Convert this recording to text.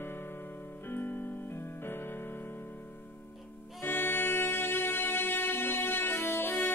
(no speech)